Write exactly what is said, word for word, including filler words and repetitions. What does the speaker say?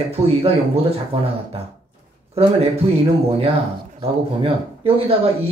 에프이가 영보다 작거나 같다. 그러면 에프이는 뭐냐? 라고 보면 여기다가 이.